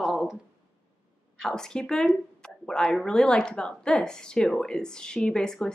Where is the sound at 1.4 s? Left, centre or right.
Centre.